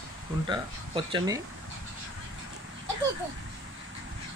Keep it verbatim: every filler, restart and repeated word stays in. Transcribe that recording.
কোনটা পচ্চামি?